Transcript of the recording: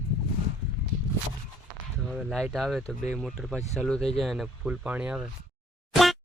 તો હવે લાઇટ આવે તો બે મોટર પાછી ચાલુ થઈ જાય અને ફૂલ પાણી આવે.